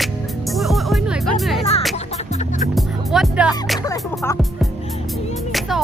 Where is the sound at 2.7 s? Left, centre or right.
Centre.